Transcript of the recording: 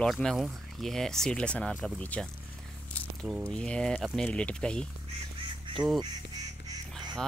Plot में हूँ। ये है सीडलेस अनार का बगीचा, तो ये है अपने रिलेटिव का ही। तो।